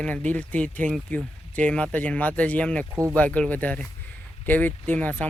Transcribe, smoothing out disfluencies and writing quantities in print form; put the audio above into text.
અને દિલથી thank you. જય માતાજી. માતાજી એમને ખૂબ આગળ વધારે તેવી જ તેમાં.